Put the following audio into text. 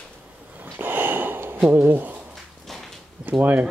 Oh, it's wire.